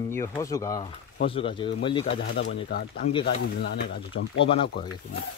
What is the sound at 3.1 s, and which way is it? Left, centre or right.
Speech, centre.